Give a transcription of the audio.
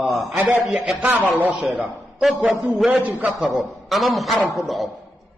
Cadaab iyo ciqaabaa loo sheegaa qofku hadduu waajib ka tago ama muxaram ku dhaco.